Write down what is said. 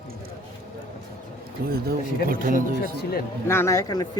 তো এটা ঘটনা ছিলেন? না না, এখানে।